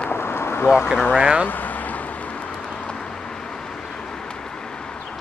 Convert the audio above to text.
Walking around.